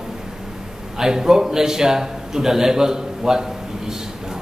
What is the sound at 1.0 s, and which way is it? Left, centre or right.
A man's voice, centre.